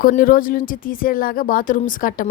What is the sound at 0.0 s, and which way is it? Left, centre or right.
Speech, left.